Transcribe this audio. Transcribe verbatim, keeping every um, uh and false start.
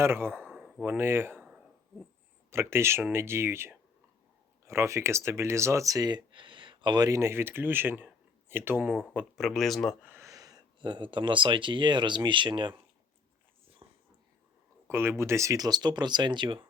Вони практично не діють. Графіки стабілізації, аварійних відключень. І тому от приблизно е, там на сайті є розміщення, коли буде світло сто відсотків.